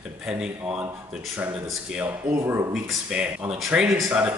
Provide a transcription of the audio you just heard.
depending on the trend of the scale over a week span. On the training side of